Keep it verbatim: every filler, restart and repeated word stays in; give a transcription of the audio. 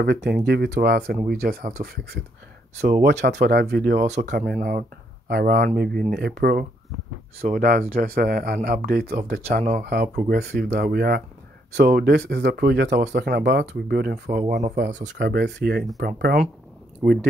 Everything, give it to us, and we just have to fix it. So watch out for that video also coming out around maybe in April. So that's just uh, an update of the channel, how progressive that we are. So this is the project I was talking about. We're building for one of our subscribers here in Prampram. We did.